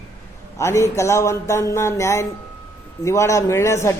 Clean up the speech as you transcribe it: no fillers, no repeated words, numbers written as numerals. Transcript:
आणि कलावंतांना न्याय निवाडा मिळण्यासाठी.